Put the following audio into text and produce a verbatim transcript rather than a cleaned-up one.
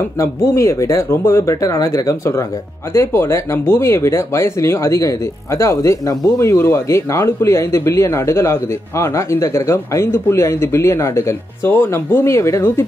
நம் பூமியை விட ரொம்பவே பெட்டரான கிரகம் சொல்றாங்க. அதே போல நம் பூமியை விட வயசுலயும் அதிகம் இது. அதாவது நம் பூமி உருவாகி நாலு புள்ளி ஐந்து பில்லியன் ஆண்டுகள் ஆகுது. ஆனா இந்த கிரகம் ஐந்து புள்ளி ஐந்து பில்லியன் ஆண்டுகள். சோ நம் பூமியை விட நூத்தி